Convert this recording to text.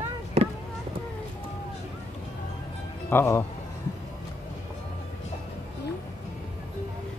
Uh-oh.